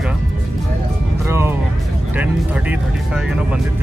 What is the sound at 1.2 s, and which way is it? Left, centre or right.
Speech, centre.